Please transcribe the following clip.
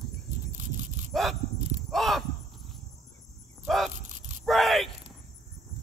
Up, off, up, break!